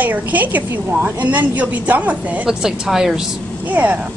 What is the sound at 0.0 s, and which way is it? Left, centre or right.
A woman's voice, right.